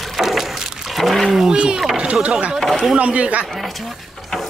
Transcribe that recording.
Thôi cả. Cũng nông chứ cả.